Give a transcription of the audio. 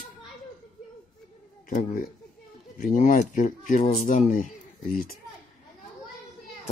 Как бы принимает первозданный вид.